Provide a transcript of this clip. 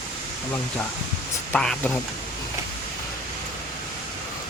กำลังจะสตาร์ทนะครับ